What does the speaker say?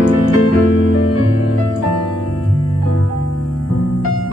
(no speech)